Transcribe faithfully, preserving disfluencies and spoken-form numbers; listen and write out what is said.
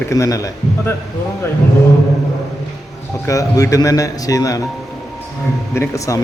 തന്നെയല്ലേ? അതെ, വെറും കൈ. ഒക്കെ വീട്ടിൽ നിന്ന് തന്നെ ചെയ്യുന്നതാണ്. ഇതിനൊക്കെ സമയം.